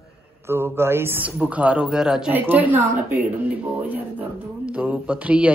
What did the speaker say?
तो गाइस बुखार हो गया राजू को। इत्थे नाल पीड़ होंदी, बहुत ज्यादा दर्द होंदी। तो पथरी।